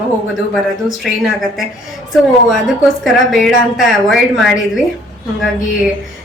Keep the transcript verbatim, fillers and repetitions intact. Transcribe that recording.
ಹೋಗೋದು ಬರೋದು ಸ್ಟ್ರೈನ್ ಆಗುತ್ತೆ. ಸೊ ಅದಕ್ಕೋಸ್ಕರ ಬೇಡ ಅಂತ ಅವಾಯ್ಡ್ ಮಾಡಿದ್ವಿ. ಹಾಗಾಗಿ.